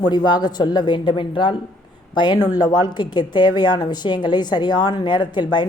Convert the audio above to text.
முடிவாக சொல்ல வேண்டுமென்றால், பயனுள்ள வாழ்க்கைக்கு தேவையான விஷயங்களை சரியான நேரத்தில்.